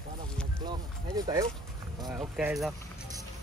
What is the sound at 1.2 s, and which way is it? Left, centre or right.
A woman's voice, centre.